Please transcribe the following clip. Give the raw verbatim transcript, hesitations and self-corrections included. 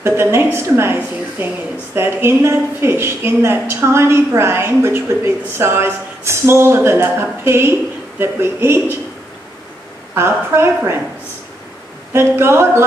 But the next amazing thing is that in that fish, in that tiny brain, which would be the size smaller than a, a pea that we eat, are programs that God,